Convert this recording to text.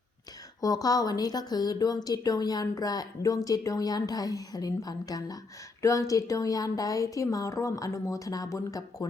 หัวข้อวันนี้ก็คือดวงจิตดวงญาณใด ดวงจิตดวงญาณใดลิ้นพันกันละดวงจิตดวงญาณใดที่มาร่วมอนุโมทนาบุญกับคุณ